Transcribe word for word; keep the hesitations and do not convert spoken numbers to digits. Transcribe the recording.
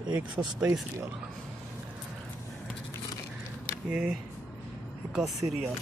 एक सौ सत्ताईस रियाल, ये इक्यासी रियाल।